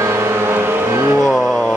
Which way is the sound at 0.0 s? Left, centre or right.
Right.